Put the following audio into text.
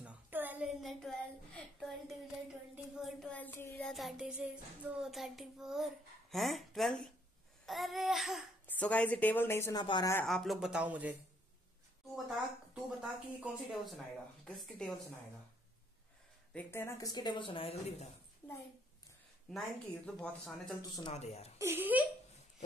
12 1 12, 12 2 24, 12 3 36, 2 34। हैं 12? अरे so guys ये टेबल नहीं सुना पा रहा है, आप लोग बताओ मुझे। तू बता कि कौन सी टेबल सुनाएगा, किसकी टेबल सुनाएगा? देखते हैं ना किसकी टेबल सुनाएगा, जल्दी बता। 9। 9 की तो बहुत आसान है, चल तू सुना दे यार।